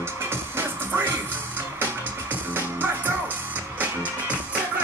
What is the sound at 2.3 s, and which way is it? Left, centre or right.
Music, right.